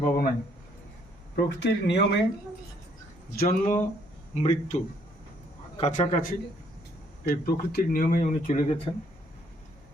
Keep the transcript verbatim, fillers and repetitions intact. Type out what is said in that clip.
পাবো নাই। প্রকৃতির নিয়মে জন্ম মৃত্যু কাছাকাছি, এই প্রকৃতির নিয়মে উনি চলে গেছেন।